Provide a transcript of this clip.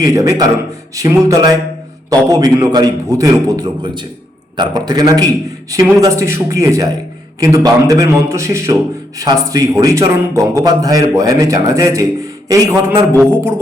যাবে, কারণ শিমুলতলায় তপবিঘ্নকারী ভূতের উপদ্রব হয়েছে। তারপর থেকে নাকি শিমুল গাছটি শুকিয়ে যায়। কিন্তু বামদেবের মন্ত্রশিষ্য শাস্ত্রী হরিচরণ গঙ্গোপাধ্যায়ের বয়ানে জানা যায় যে এই ঘটনার বহু পূর্ব।